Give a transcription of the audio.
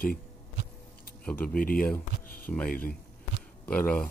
Of the video. It's amazing. But